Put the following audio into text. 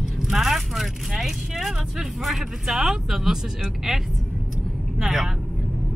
Maar voor het prijsje wat we ervoor hebben betaald, dat was dus ook echt, nou ja,